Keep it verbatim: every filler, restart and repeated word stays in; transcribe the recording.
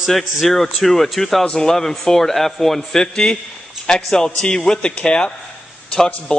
Six zero two, a two thousand eleven Ford F one fifty X L T with the cap, Tux black.